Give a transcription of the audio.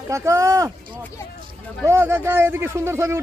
কাকা, ও কাকা, এদিকে সুন্দর ছবি।